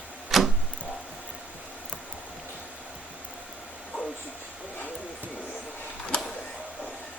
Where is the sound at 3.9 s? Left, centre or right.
Left.